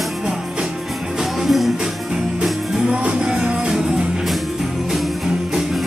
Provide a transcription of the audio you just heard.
That's why I gotta move on down the line.